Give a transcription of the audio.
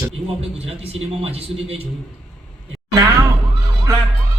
એવું આપણે ગુજરાતી સિનેમામાં હજી સુધી કંઈ જોયું નથી. Now, let.